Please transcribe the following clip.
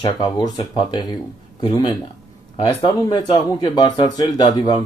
Հռչակավոր սրբատեղիում, գրում է նա։ Հայաստանում մեծ աղմուկ է բարձրացրել Դադիվանքում։